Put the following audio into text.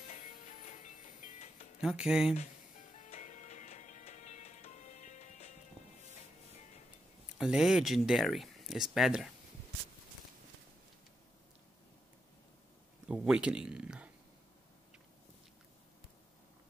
Okay. Legendary is better. Awakening.